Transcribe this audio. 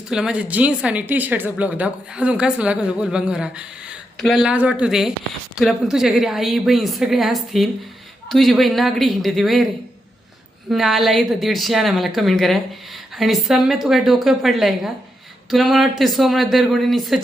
तुला माझ्या जीन्स आणि टी शर्टचा ब्लॉग दाखवते, अजून कसं दाखवतो बोल बंगोरा. तुला लाज वाटू दे, तुला पण तुझ्या घरी आई बहीण सगळे असतील. तुझी बहीण नागडी हिंडते वय रे. आला इथं 150 आणा मला कमेंट करा. आणि सम्य, तू काय डोकं पडलाय का? तुला मला वाटते सोमनाथ दरगोडीनी.